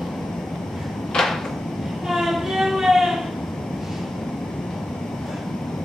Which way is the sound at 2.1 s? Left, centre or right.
Centre.